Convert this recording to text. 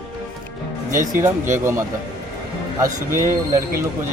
जय श्री राम, जय गौ माता। आज सुबह लड़के लोग को।